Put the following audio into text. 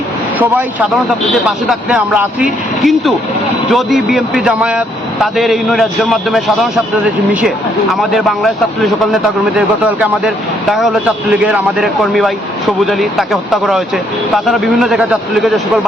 সবাই সাধারণ ছাত্রদের পাশে থাকতে আমরা আছি। কিন্তু যদি বিএনপি জামায়াত তাদের এই নৈরাজ্যের মাধ্যমে সাধারণ ছাত্রদের মিশে আমাদের বাংলাদেশ ছাত্রলীগ সকল নেতাকর্মীদের, গতকালকে আমাদের দেখা হলো ছাত্রলীগের আমাদের এক কর্মী ভাই সবুজ আলী, তাকে হত্যা করা হয়েছে। তাছাড়া বিভিন্ন জায়গায় ছাত্রলীগের যে সকল